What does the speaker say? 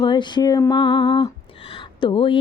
વશમાં. તો.